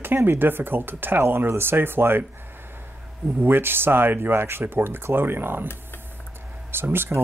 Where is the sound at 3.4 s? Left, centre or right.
Right.